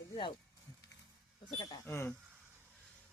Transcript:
ഇതാവും. കേട്ടാ.